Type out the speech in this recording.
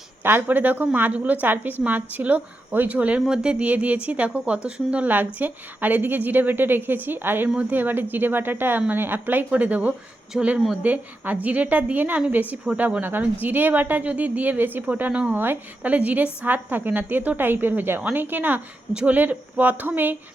তারপরে দেখো মাছগুলো 4 পিস মাছ ছিল, ওই ঝোলের মধ্যে দিয়ে দিয়েছি। দেখো কত সুন্দর লাগছে। আর এদিকে জিরে বেটে রেখেছি, আর এর মধ্যে এবারে জিরে বাটাটা মানে অ্যাপ্লাই করে দেবো ঝোলের মধ্যে। আর জিরেটা দিয়ে না আমি বেশি ফোটাবো না, কারণ জিরে বাটা যদি দিয়ে বেশি ফোটানো হয় তাহলে জিরের স্বাদ থাকে না, তেতো টাইপের হয়ে যায়। অনেকে না ঝোলের প্রথমে